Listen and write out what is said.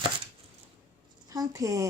상태.